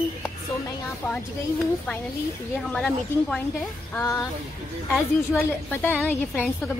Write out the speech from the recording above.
सो मैं यहाँ पहुँच गई हूँ फाइनली। ये हमारा मीटिंग पॉइंट है। एज़ यूजुअल पता है ना, ये फ्रेंड्स तो कभी।